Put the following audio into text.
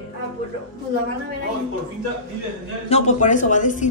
Ah, bueno, pues la van a ver ahí. No, por fin dile, No, pues por eso va a decir.